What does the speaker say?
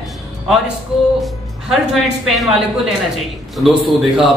और इसको हर joints pain वाले को लेना चाहिए। तो दोस्तों देखा।